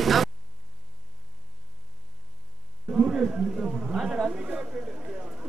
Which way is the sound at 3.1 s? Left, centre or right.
Centre.